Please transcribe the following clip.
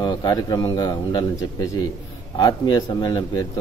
కార్యక్రమంగా ఉండాలని చెప్పేసి ఆత్మీయ సమ్మేళనం పేరుతో.